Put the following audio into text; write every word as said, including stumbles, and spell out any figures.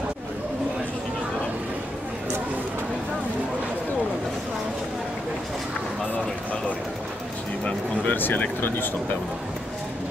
Mallory, Mallory. Czyli mam konwersję elektroniczną pełną.